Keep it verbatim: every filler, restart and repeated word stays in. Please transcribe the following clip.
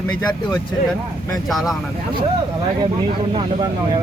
Majority వచ్చిందని మేము చాలా ఆనందం. అలాగే మీకున్న అనుబంధం.